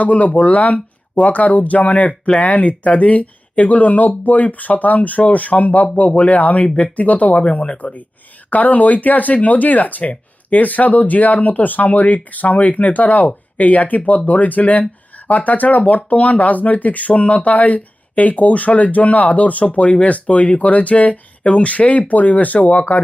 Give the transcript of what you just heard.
কথাগুলো বললাম, ওয়াকারুজ্জামানের প্ল্যান ইত্যাদি, এগুলো 90% সম্ভাব্য বলে আমি ব্যক্তিগতভাবে মনে করি। কারণ ঐতিহাসিক নজির আছে। এরশাদ ও জিয়ার মতো সামরিক নেতারাও এই একই পথ ধরেছিলেন। আর তাছাড়া বর্তমান রাজনৈতিক শূন্যতায় এই কৌশলের জন্য আদর্শ পরিবেশ তৈরি করেছে এবং সেই পরিবেশে ওয়াকার।